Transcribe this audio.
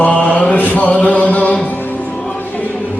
শরণ।